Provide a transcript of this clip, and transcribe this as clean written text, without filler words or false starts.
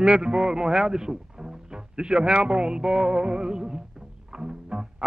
Memphis boys, I'm gonna have this soup. This your ham bone boys.